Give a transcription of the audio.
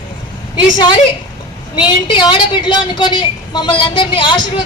ఈసారి మీ ఇంటి ఆడబిడ్డలు అనుకొని మమ్మల్ని అందరినీ.